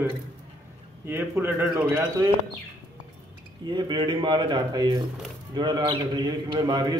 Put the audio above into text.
ये full adult हो गया, तो ये ब्रीडिंग मारना चाहता है, ये जोड़ा लगाना चाहता है। ये फीमेल मार रही है।